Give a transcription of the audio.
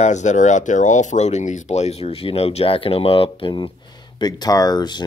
Guys that are out there off-roading these Blazers, you know, jacking them up and big tires.